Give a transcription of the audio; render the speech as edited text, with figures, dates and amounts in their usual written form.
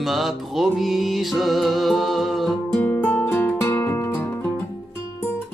Ma promise.